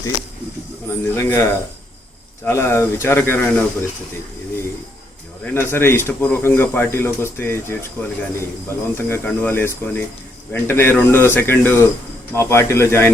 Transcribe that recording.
మనం నిజంగా చాలా విచారకరమైన పరిస్థితి ఇది. ఎవరైనా సరే ఇష్టపూర్వకంగా పార్టీలోకి వస్తే చేర్చుకోవాలి, కానీ బలవంతంగా కండువాలు వేసుకొని వెంటనే రెండో సెకండ్ మా పార్టీలో జాయిన్.